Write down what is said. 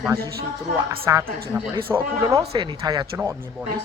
မှာရေရှည်သူတို့ကအစားထိုးချင်တာပေါ့လေ။ဆိုတော့အခုလောလောဆယ်အနေထားရကျွန်တော်အမြင်ပေါ့လေ။